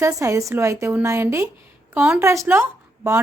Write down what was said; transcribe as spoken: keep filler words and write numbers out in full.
సైజెస్లో అయితే ఉన్నాయండి. కాంట్రాస్ట్లో.